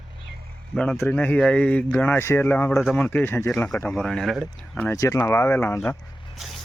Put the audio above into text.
ગણતરી નહીં આવી, ગણાશે એટલે આપણે તમને કહીશું કેટલા કટા ભરાણ્યા, રેડી, અને કેટલા વાવેલા હતા.